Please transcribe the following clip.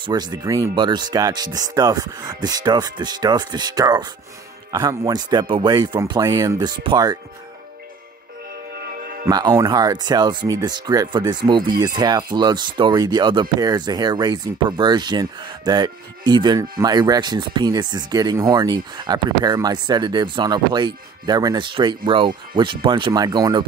Where's the green butterscotch? The stuff, the stuff, the stuff, the stuff. I'm one step away from playing this part. My own heart tells me the script for this movie is half love story. The other pair is a hair-raising perversion that even my erection's penis is getting horny. I prepare my sedatives on a plate. They're in a straight row. Which bunch am I going to